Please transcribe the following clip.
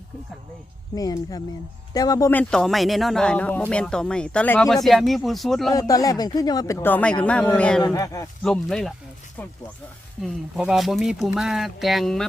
คือกันเลย แม่นค่ะแม่นแต่ว่าบ่แม่นต่อไม้แน่นอนเนาะอ้ายเนาะบ่แม่นต่อไม้ตอนแรก ว่า คิดว่า บ่เสียมีผู้สุด เออตอนแรกเป็นคือยังว่าเป็นต่อไม้ขึ้นมาบ่แม่น ล่มเลยล่ะ ต้นปวกก็ เพราะว่าบ่มีผู้มาแต่งมา